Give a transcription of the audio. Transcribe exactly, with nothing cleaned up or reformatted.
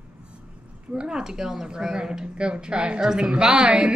We're gonna have to go on the road. We're gonna go try Urban Vines.